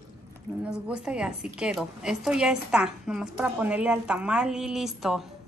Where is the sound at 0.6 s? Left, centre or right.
Centre.